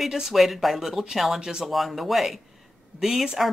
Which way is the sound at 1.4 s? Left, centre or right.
Centre.